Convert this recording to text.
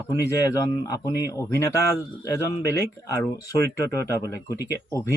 আপুনি অভিনেতা এজন বেলেগ আৰু চৰিত্ৰটো এটা বেলেগ, গতিকে।